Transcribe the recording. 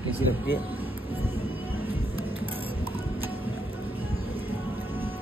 Isi lebih.